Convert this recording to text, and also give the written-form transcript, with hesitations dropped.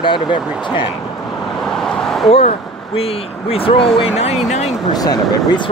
Out of every 10. Or we throw away 99% of it. We